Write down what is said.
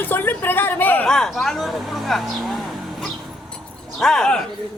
சொல்லும் பிரகாரமே. பால் ஊத்தி கொடுங்க. ஆ.